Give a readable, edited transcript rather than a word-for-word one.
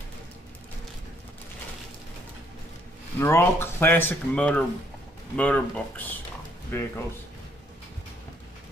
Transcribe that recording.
And they're all classic Motorbooks vehicles.